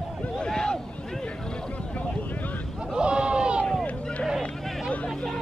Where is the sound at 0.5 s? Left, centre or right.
Centre.